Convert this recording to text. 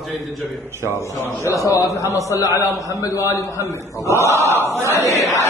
جيد للجميع. ان شاء الله. يلا صلوات محمد، صلى على محمد وآل محمد. اللهم صل.